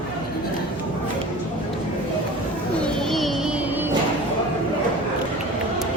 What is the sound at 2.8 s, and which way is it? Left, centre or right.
Music, centre.